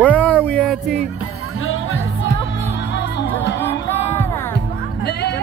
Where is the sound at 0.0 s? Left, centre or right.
Centre.